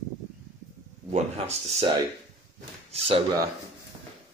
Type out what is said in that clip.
One has to say. So.